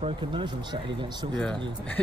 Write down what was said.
Broken nose on Saturday against Salford, didn't you?